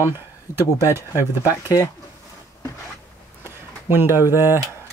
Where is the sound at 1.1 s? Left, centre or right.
Left.